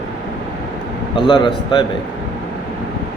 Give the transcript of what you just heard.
আল্লাহর রাস্তায় ব্যয় করো।